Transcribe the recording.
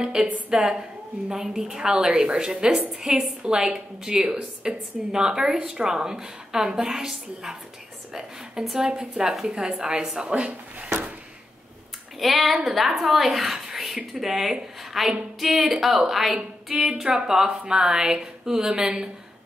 It's the 90 calorie version. This tastes like juice. It's not very strong, but I just love the taste of it. And so I picked it up because I saw it. And that's all I have for you today. I did drop off my Lululemon.